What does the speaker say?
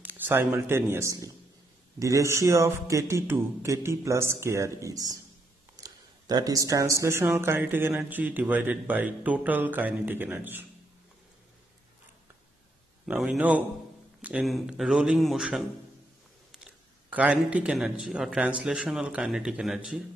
simultaneously. The ratio of KT to KT plus KR is, that is translational kinetic energy divided by total kinetic energy. Now we know in rolling motion, kinetic energy or translational kinetic energy